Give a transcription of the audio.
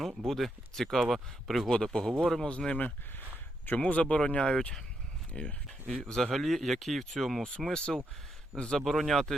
Ну, буде цікава пригода, поговоримо з ними, чому забороняють і взагалі який в цьому смисл забороняти.